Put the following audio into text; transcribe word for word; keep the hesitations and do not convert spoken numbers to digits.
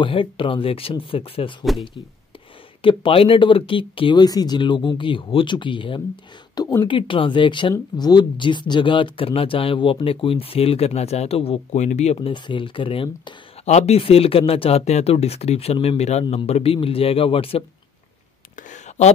है transaction successfully की, कि पाई नेटवर्क की के वाई सी जिन लोगों की हो चुकी है तो उनकी ट्रांजैक्शन वो जिस जगह करना चाहें, वो अपने कोइन सेल करना चाहें तो वो कोइन भी अपने सेल कर रहे हैं। आप भी सेल करना चाहते हैं तो डिस्क्रिप्शन में मेरा नंबर भी मिल जाएगा व्हाट्सएप। आप।